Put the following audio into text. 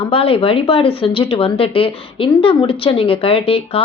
அம்பாளை வழிபாடு செஞ்சுட்டு வந்துட்டு இந்த முடிச்சை நீங்கள் கழட்டி.